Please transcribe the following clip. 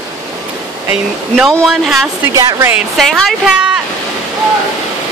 And no one has to get rain. Say hi, Pat.